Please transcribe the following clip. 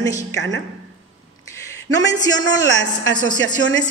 Mexicana. No menciono las asociaciones.